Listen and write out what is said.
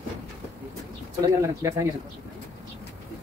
Soldering लागोन, back sign.